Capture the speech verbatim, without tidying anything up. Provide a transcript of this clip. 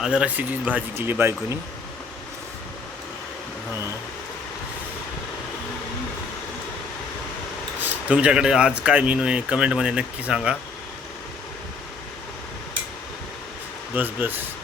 आज रश्शीचीच भाजी केली बायकोनी. हां, तुमच्याकडे आज काय मेनू आहे कमेंटमध्ये नक्की सांगा. बस बस.